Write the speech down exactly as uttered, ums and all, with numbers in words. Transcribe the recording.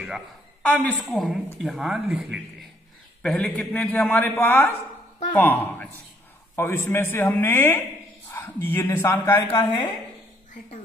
अब इसको हम यहां लिख लेते हैं। पहले कितने थे हमारे पास? पांच। और इसमें से हमने ये निशान काय का है?